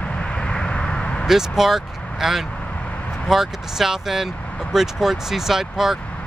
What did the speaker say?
This park and the park at the south end of Bridgeport, Seaside Park,